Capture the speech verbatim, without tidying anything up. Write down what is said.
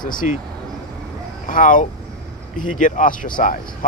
And see how he get ostracized.